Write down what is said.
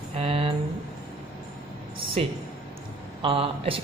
And see, as you